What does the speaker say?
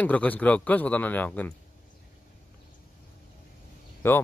Grogos-grogos kok tenan yakin. Yo.